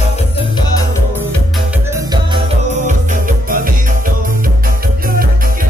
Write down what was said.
Tres palos, tres palos en un palito.